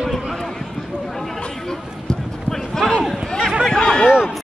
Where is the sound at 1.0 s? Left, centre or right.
Centre.